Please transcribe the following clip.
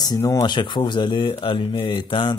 Sinon, à chaque fois, vous allez allumer et éteindre.